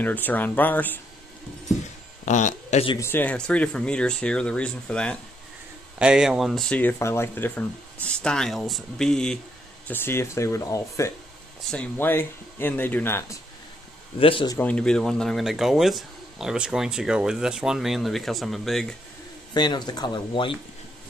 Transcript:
Standard Surron bars. As you can see, I have three different meters here. The reason for that, A, I wanted to see if I like the different styles. B, to see if they would all fit the same way, and they do not. This is going to be the one that I'm going to go with. I was going to go with this one mainly because I'm a big fan of the color white.